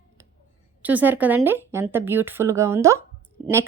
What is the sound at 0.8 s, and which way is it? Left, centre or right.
A woman's voice, centre.